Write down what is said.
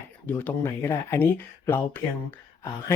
อยู่ตรงไหนก็ได้ อันนี้เราเพียงให้